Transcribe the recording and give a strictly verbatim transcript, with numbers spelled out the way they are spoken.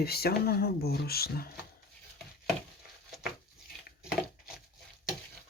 Вівсяного борошна.